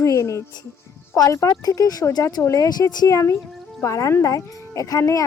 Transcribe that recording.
ধুয়ে নিয়েছি। কলপাড় থেকে সোজা চলে এসেছি আমি বারান্দায়। এখানে।